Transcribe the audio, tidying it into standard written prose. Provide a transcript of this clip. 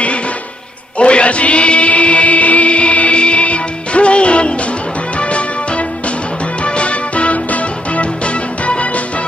親父。